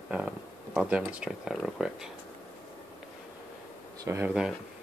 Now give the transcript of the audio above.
I'll demonstrate that real quick. So I have that.